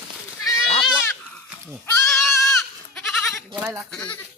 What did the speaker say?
গলায় লাগছে।